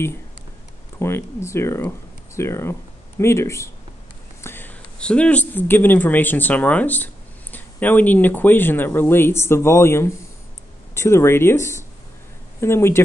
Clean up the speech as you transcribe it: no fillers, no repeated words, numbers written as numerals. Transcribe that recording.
3.00 meters. So there's the given information summarized. Now we need an equation that relates the volume to the radius, and then we